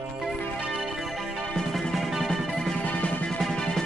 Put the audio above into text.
(no speech)